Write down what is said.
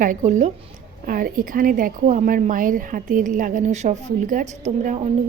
Try করলো। আর এখানে দেখো আমার মায়ের হাতের লাগানো সব ফুল গাছ। তোমরা অন্য।